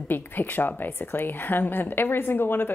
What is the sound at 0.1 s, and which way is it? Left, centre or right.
A woman's voice, left.